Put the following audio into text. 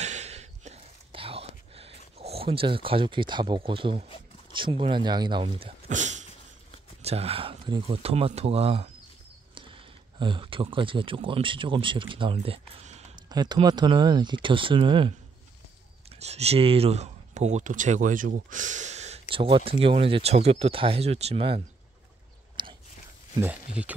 다 혼자 가족끼리 다 먹어도 충분한 양이 나옵니다. 자, 그리고 토마토가 곁가지가 조금씩 조금씩 이렇게 나오는데, 토마토는 이렇게 곁순을 수시로 보고 또 제거해주고, 저 같은 경우는 이제 적엽도 다 해줬지만, 네, 이게.